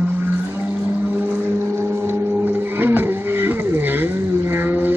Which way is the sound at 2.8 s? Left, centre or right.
Right.